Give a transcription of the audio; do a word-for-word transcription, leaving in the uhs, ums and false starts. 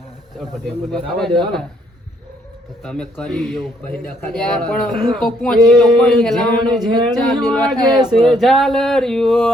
ચાલ પટેલ પટેલ આવા દે હાલો. તો તમે કર્યું એવું પછી ડખા લ્યા, પણ હું કહું પાંચ ઈંટો પડી હે, લાવવાનો ઝેણી ચા મેલવા થાય વાગે છે ઝાલરિયું.